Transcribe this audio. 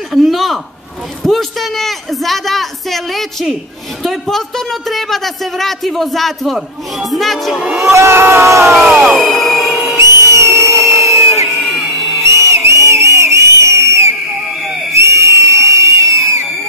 Но пуштен е за да се лечи. Тој повторно треба да се врати во затвор. Значи,